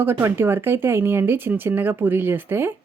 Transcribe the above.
ఒక 20 వరకు అయితే అయినాయండి చిన్న చిన్నగా పూరీలు చేస్తే.